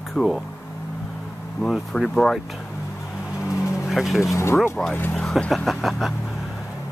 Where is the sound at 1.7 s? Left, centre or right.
Centre.